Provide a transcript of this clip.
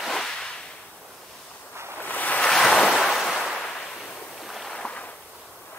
(no speech)